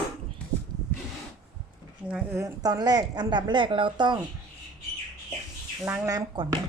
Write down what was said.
ล้างตอนแรกอันดับแรกเราต้อง ล้างน้ำก่อนนะ